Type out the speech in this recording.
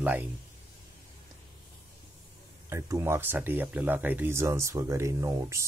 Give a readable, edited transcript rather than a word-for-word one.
Line आणि 2 मार्क्ससाठी आपल्याला काही रिझन्स वगैरे, नोट्स.